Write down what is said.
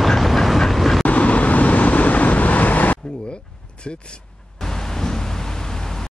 Ruhe, Sitz.